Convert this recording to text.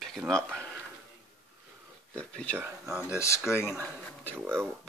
Picking up the picture on the screen too well.